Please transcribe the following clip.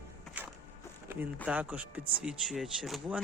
Він також підсвічує червоним.